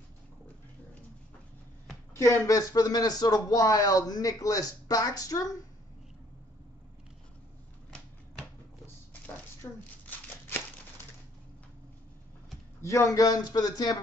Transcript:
Canvas for the Minnesota Wild, Nicklas Backstrom. Nicklas Backstrom. Young Guns for the Tampa